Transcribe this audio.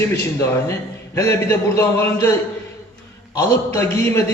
Bizim için de aynı. Hele bir de buradan varınca alıp da giymediği.